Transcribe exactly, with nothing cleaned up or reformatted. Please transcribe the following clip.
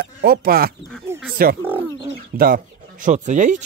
Опа! Все. Да. Що це, яєчко?